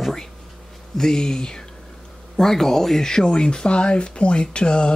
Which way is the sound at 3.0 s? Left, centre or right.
Left.